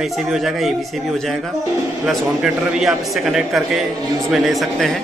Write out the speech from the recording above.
से भी हो जाएगा, AV से भी हो जाएगा, plus home theatre भी आप इससे कनेक्ट करके यूज़ में ले सकते हैं।